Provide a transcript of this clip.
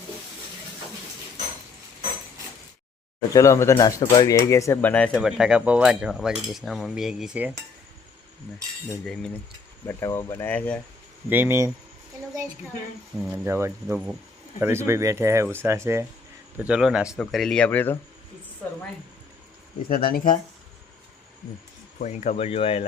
તો ચલો, અમે તો નાસ્તો કરવા બેસી ગયા છે. બનાવે છે બટાકા પૌવા. જો, આ બાજુ કૃષ્ણા મમ્મી બેસી ગઈ છે ને જો જયમીને બટાકા બનાવ્યા છે. જયમીન. હેલો ગાઈસ, ખાવા. જવા તો પરેશભાઈ બેઠા છે, ઉત્સાહ છે. તો ચલો, નાસ્તો કરી લઈએ આપણે. તો કૃષ્ણા, તાની ખા, કોઈની ખબર જોવાયેલા.